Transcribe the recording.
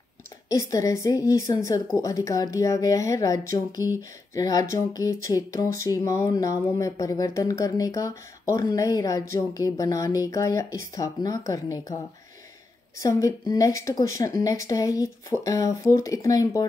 इस तरह से ये संसद को अधिकार दिया गया है राज्यों के क्षेत्रों, सीमाओं, नामों में परिवर्तन करने का और नए राज्यों के बनाने का या स्थापना करने का। Next question, next है ये फोर्थ, इतना इम्पोर्टेंट।